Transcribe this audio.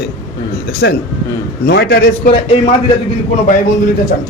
দেখছেন, 9টা রেস করে এই মাদিরা যদি কোনো ভাই বন্ধু নিতে চান।